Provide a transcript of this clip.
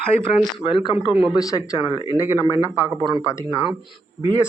Hi friends, welcome to Mobisec channel. இன்றைக்கி நம்ம என்ன பார்க்க போகிறோம்னு பார்த்தீங்கன்னா, பிஎஸ்.